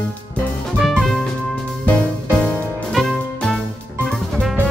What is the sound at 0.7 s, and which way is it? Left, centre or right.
Music, centre.